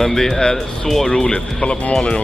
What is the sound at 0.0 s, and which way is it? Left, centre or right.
Speech, centre.